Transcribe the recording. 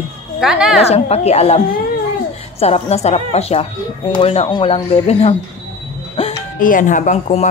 Kana! Wala siyang pakialam. Sarap na sarap pa siya. Ungol na ungol ang bebe namin. Ayan, habang